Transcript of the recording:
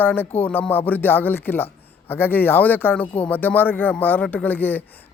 ಕಾರಣಕ್ಕೂ ನಮ್ಮ ಅಭಿವೃದ್ಧಿ ಆಗಲಿಕ್ಕಿಲ್ಲ. ಹಾಗಾಗಿ ಯಾವುದೇ ಕಾರಣಕ್ಕೂ ಮದ್ಯ ಮಾರಾಟಗಳಿಗೆ.